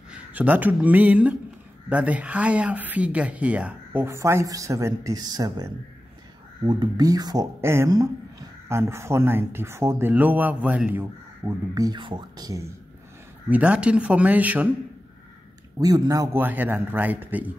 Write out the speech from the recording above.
So that would mean that the higher figure here of 577 would be for M and 494, the lower value would be for K. With that information, we would now go ahead and write the